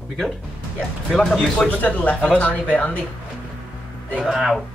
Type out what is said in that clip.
We good? Yeah. I feel like I've missed something. You budged to the left a tiny bit, Andy. There you go. Ow.